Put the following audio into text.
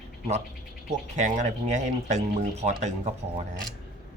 น็อตพวกแข้งอะไรพวกนี้ให้มันตึงมือพอตึงก็พอนะ